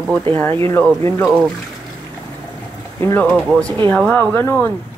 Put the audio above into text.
Mabuti ha. Yung loob, yung loob. Yung loob. O, sige, haw-haw, ganun.